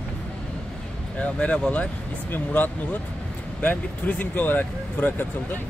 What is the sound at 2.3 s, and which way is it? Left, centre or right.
Speech, left.